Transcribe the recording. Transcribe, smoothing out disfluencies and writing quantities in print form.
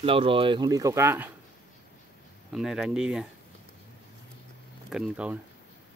Lâu rồi không đi câu cá. Hôm nay rảnh đi nè. Cần câu này.